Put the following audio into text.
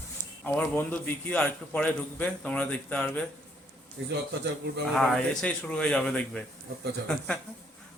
আমার বন্ধু বিকি আর একটু পরে ঢুকবে, তোমরা দেখতে পারবে। এই যে অত্যাচার করবে। হ্যাঁ, এসেই শুরু হয়ে যাবে দেখবে। অত্যাচার।